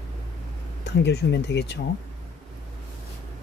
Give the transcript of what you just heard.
당겨주면 되겠죠.